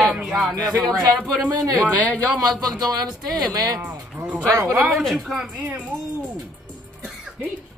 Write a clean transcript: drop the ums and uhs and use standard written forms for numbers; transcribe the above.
See, I'm trying to put him in there, man. Y'all motherfuckers don't understand, man. I'm trying to put him in there. Why would you come in? Move. He.